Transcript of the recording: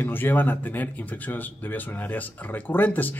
Nos llevan a tener infecciones de vías urinarias recurrentes.